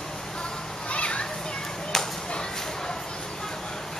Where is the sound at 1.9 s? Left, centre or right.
Centre.